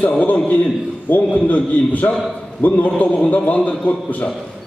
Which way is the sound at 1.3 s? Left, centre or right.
Left.